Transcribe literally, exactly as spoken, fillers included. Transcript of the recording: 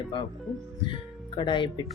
కరివేపాకు కడాయి పెట్టు.